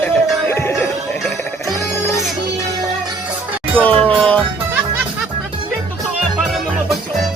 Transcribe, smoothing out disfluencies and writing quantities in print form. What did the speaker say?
Ko. Hindi, totoo, para lumabas yung